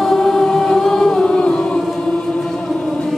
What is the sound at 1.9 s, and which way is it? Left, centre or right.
Chant, centre.